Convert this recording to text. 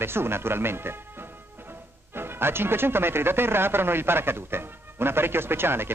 Su, naturalmente. A 500 metri da terra aprono il paracadute, un apparecchio speciale che